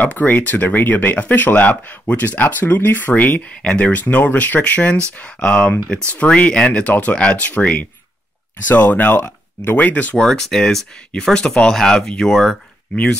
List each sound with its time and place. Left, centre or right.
0.0 s speech: left
6.9 s speech: left
10.2 s speech: centre
12.9 s speech: centre